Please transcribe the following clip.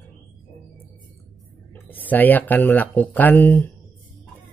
Saya akan melakukan.